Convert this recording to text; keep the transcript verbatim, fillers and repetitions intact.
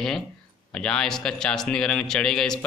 है। और जहाँ इसका चाशनी का रंग चढ़ेगा इस पर।